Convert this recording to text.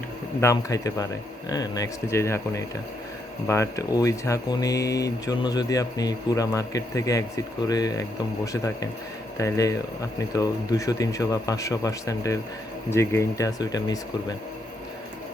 দাম খাইতে পারে, হ্যাঁ, নেক্সট যে ঝাঁকুনি এটা। বাট ওই ঝাঁকুনির জন্য যদি আপনি পুরা মার্কেট থেকে এক্সিট করে একদম বসে থাকেন, তাইলে আপনি তো 200, 300 বা 500%-এর যে গেইনটা আছে ওইটা মিস করবেন।